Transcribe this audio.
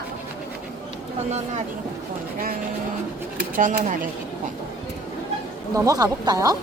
1,000원 할인 쿠폰이랑 2,000원 할인 쿠폰. 넘어가 볼까요?